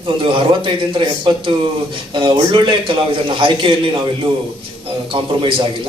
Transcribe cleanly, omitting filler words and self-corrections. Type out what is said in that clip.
ಒಂದು 65ರಿಂದ 70 ಒಳ್ಳೊಳ್ಳೆ ಕಲಾವಿದರನ್ನ ಆಯ್ಕೆಯಲ್ಲಿ ನಾವೆಲ್ಲೂ ಕಾಂಪ್ರಮೈಸ್ ಆಗಿಲ್ಲ.